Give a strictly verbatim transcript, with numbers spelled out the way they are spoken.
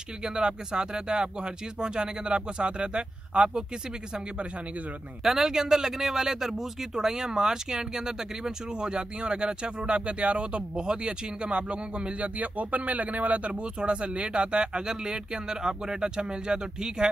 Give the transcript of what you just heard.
मुश्किल के अंदर आपके साथ रहता है, आपको हर चीज़ पहुंचाने के अंदर आपको साथ रहता है, आपको किसी भी किस्म की परेशानी की जरूरत नहीं। टनल के अंदर लगने वाले तरबूज की तुड़ाइयां मार्च के एंड के अंदर तकरीबन शुरू हो जाती हैं और अगर अच्छा फ्रूट आपका तैयार हो तो बहुत ही अच्छी इनकम आप लोगों को मिल जाती है। ओपन में लगने वाला तरबूज थोड़ा सा लेट आता है, अगर लेट के अंदर आपको रेट अच्छा मिल जाए तो ठीक है।